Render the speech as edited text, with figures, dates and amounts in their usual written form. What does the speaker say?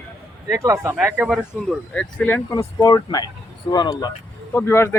এ class আম, একেবারে সুন্দর, excellent, কোনো স্পট নাই, সুবহানাল্লাহ। তো ভিউয়ার্স।